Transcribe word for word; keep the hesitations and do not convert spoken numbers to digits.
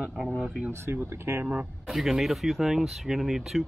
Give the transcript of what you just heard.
I don't know if you can see with the camera. You're gonna need a few things. You're gonna need two